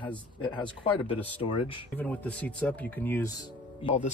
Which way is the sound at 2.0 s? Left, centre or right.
Centre.